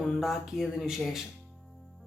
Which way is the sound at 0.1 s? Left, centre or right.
Centre.